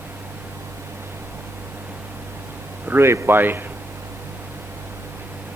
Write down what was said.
เรื่อยไป